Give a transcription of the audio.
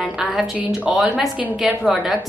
And I have changed all my skincare products.